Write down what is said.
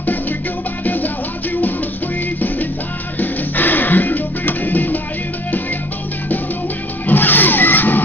As we go by just how hard you wanna squeeze. It's hard to see when you're breathing in my ear, but I got both hands on the wheel.